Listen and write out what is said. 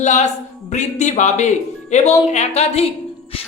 উল্লাস বৃদ্ধি পাবে এবং একাধিক।